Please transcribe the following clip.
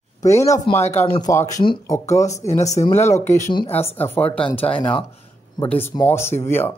Pain of myocardial infarction occurs in a similar location as effort angina, but is more severe.